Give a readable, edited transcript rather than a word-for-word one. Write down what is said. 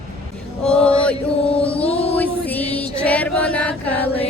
Ой, у лузі червона калина.